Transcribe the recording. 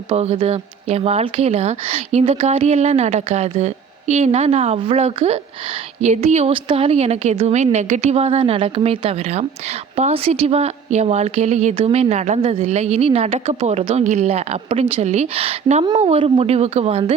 போகுது, என் வாழ்க்கையில் இந்த காரியெல்லாம் நடக்காது. ஏன்னா நான் அவ்வளோக்கு எது யோசித்தாலும் எனக்கு எதுவுமே நெகட்டிவாக தான் நடக்குமே தவிர பாசிட்டிவாக என் வாழ்க்கையில் எதுவுமே நடந்ததில்லை, இனி நடக்க போகிறதும் இல்லை அப்படின்னு சொல்லி நம்ம ஒரு முடிவுக்கு வந்து.